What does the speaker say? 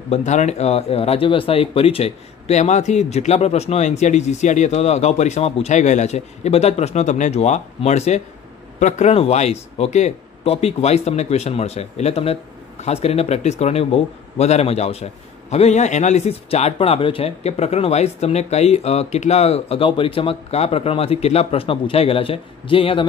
બંધારણ, રાજ્ય વ્યવસ્થા એક પરિચય, તો એમાંથી જેટલા પણ પ્રશ્નો એનસીઈઆરટી, જીસીઈઆરટી અથવા તો અગાઉ પરીક્ષામાં પૂછાઈ ગયેલા છે એ બધા જ પ્રશ્નો તમને જોવા મળશે પ્રકરણ wise. Okay, topic wise તમને ક્વેશ્ચન મળશે, એટલે તમને ખાસ કરીને પ્રેક્ટિસ કરવાની બહુ વધારે મજા આવશે. હવે અહીંયા એનાલિસિસ ચાર્ટ પણ આપેલો છે કે પ્રકરણ વાઇઝ તમને કઈ કેટલા અગાઉ પરીક્ષામાં કયા પ્રકરણમાંથી કેટલા પ્રશ્નો પૂછાઈ ગયેલા છે, જે અહીંયા તમે.